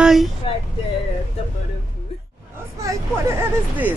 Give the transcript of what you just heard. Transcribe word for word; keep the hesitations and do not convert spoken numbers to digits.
Right there, top of the food. I was like, what the hell is this?